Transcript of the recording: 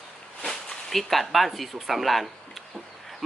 พิกัดบ้านสีสุขสำราญ